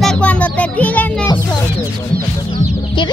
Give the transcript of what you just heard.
Cuando te tiren eso.